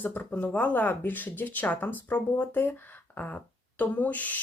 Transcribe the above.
Запропонувала більше дівчатам спробувати, тому що.